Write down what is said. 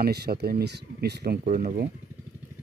পানির সাথে মিশ্রণ করে নেব।